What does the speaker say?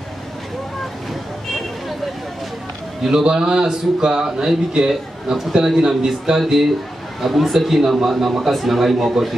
Liloba na ngai ya suka, nayebi ke nakutanaki na embuscade, nabungisaki na makasi na ngai moko te.